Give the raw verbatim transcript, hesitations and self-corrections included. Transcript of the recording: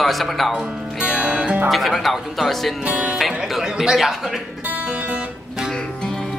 Tôi sắp bắt đầu. Thì, uh, trước khi bắt đầu chúng tôi xin phép được điểm danh.